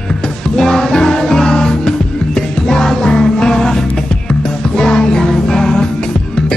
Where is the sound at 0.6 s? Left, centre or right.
Centre.